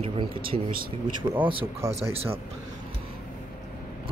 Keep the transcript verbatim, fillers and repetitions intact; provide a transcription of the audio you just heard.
To run continuously, which would also cause ice up.